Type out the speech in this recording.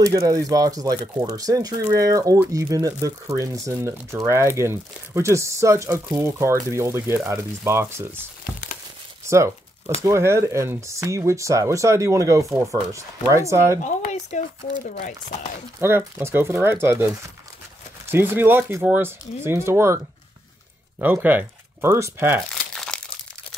Good out of these boxes, like a Quarter Century Rare or even the Crimson Dragon, which is such a cool card to be able to get out of these boxes. So let's go ahead and see which side. Which side do you want to go for first? Right side? We always go for the right side. Okay, let's go for the right side then. Seems to be lucky for us. Seems to work. Okay, first pack.